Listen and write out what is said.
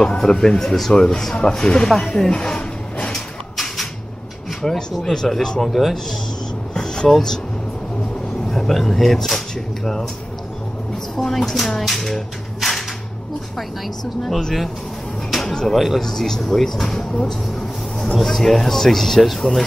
Looking for a bin for the toilet, bathroom. For the bathroom. Okay, so we're going to try this one, guys. Salt, pepper and herb top chicken crown. It's 4.99. Yeah. Looks quite nice, doesn't it? Does, yeah. It's alright, like it's a decent weight. Good. And it's, yeah, as Tracy says, 4.99.